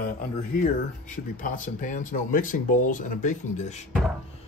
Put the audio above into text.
Under here should be pots and pans. No, mixing bowls and a baking dish.